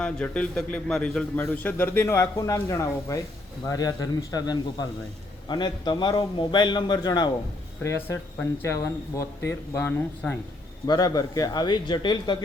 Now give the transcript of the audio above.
જટિલ તકલીફમાં રિઝલ્ટ મળ્યું છે. દર્દીનું આખું નામ જણાવો ભાઈ. બારિયા ધર્મિષ્ઠાબેન ગોપાલભાઈ. અને તમારો મોબાઈલ નંબર જણાવો. 6355729260. બરાબર, કે આવી જટિલ તકલીફ.